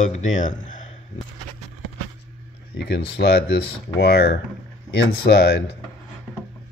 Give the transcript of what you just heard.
Plugged in. You can slide this wire inside.